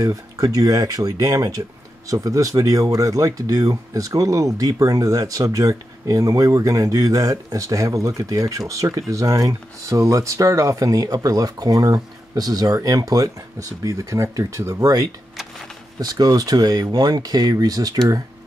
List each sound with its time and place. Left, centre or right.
0.0 s speech: right